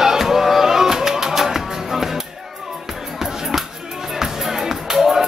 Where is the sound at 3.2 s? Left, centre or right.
Centre.